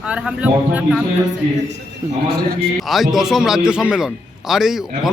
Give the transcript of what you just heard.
और हम लोग पूरा काम कर सकें। আজ দশম রাজ্য সম্মেলন, আর এই।